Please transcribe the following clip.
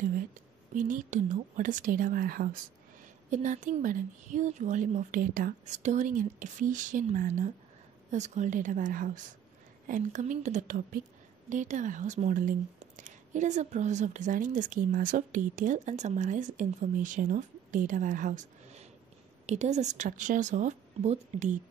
To it, we need to know what is data warehouse. It's nothing but a huge volume of data storing in efficient manner is called data warehouse. And coming to the topic, data warehouse modeling. It is a process of designing the schemas of detailed and summarized information of data warehouse. It is a structures of both